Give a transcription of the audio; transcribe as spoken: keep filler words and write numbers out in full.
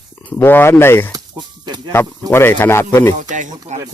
บ่อันใด ครับบ่ได้ขนาดเพิ่นนี่ เข้าใจครับ